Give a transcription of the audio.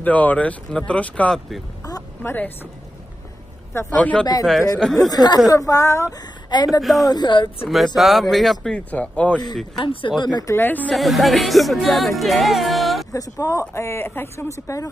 Ώρες να τρως κάτι. Α, μ' αρέσει. Θα φάω ένα Όχι ό,τι θες. μπέργκερ. Μετά θα φάω ένα ντόνατ σε 3 ώρες. Μετά μία πίτσα. Όχι. Αν σε δω να κλαις, θα τα ρίξω φωτιά να κλαις. Θα σου πω, θα έχεις όμως υπέροχα.